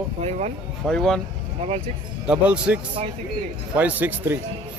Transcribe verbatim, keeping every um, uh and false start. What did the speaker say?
Five one Five one double six double six five six three. Five six three.